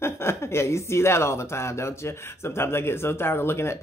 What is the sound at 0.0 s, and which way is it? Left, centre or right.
A woman's voice, left.